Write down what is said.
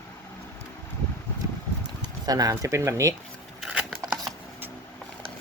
สนามจะเป็นแบบนี้